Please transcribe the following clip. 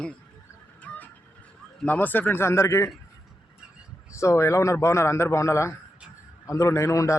నమస్తే ఫ్రెండ్స్ అందరికీ. సో ఎలా ఉన్నారు? బాగున్నారు? అందరు బాగుండాలా? అందులో నేను ఉండాలి.